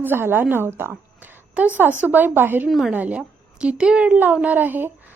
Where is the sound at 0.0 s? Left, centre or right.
Right.